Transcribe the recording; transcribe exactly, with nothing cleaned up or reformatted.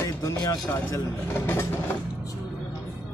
दुनिया काजल में।